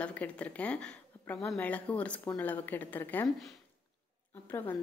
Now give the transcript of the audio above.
அளவுக்கு எடுத்திருக்கேன். அப்புறமா மிளகு ஒரு ஸ்பூன் அளவுக்கு எடுத்திருக்கேன். அப்புறம் வந்து.